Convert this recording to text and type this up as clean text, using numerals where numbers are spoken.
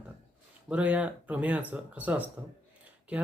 बरं, या प्रमेहाचं कसं असतं की हा